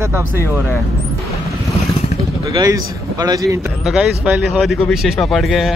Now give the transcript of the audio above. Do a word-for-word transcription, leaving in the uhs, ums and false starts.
तब से ही हो रहा है। तो गाइस बड़ा जी, तो गाइस पहले हदी को भी चश्मा पड़ गया है।